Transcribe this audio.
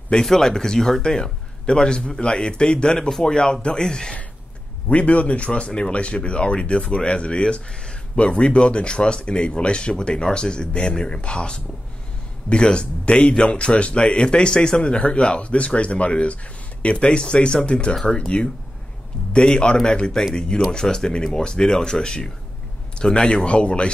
They feel like because you hurt them. They just like, if they've done it before, y'all don't. Rebuilding trust in a relationship is already difficult as it is, but rebuilding trust in a relationship with a narcissist is damn near impossible because they don't trust. Like, if they say something to hurt you, this crazy thing about it is, if they say something to hurt you, they automatically think that you don't trust them anymore, so they don't trust you. So now your whole relationship